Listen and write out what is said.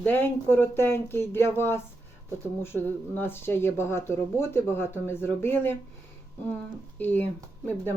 День коротенький для вас, тому що у нас ще є багато роботи, багато ми зробили. І ми будемо.